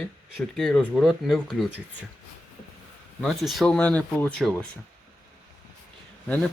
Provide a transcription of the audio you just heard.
Швидкий розворот не включиться. Значить, що в мене вийшло? У мене